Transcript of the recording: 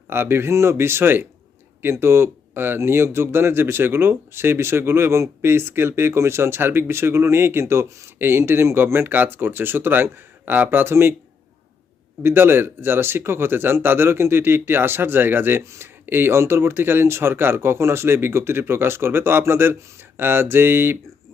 বিভিন্ন বিষয়ে কিন্তু নিয়োগ যোগদানের যে বিষয়গুলো, সেই বিষয়গুলো এবং pay scale, pay commission, সার্বিক বিষয়গুলো নিয়েই কিন্তু এই ইন্টারিম গভর্নমেন্ট কাজ করছে। সুতরাং প্রাথমিক বিদ্যালয়ের যারা শিক্ষক হতে চান, তাদেরও কিন্তু এটি একটি আশার জায়গা যে এই অন্তর্বর্তীকালীন সরকার কখন আসলে এই বিজ্ঞপ্তিটি প্রকাশ করবে। তো আপনাদের যেই